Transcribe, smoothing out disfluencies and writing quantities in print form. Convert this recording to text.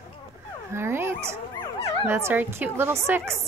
All right, that's our cute little six.